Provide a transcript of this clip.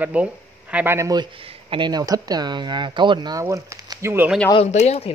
4 2350. Anh em nào thích cấu hình quên dung lượng nó nhỏ hơn tí thì.